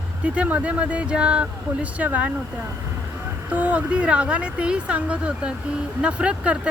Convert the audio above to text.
तिथे मध्ये मध्ये ज्या पोलीसच्या व्हॅन होत्या, तो अगदी रागाने तेही सांगत होता की नफरत करते.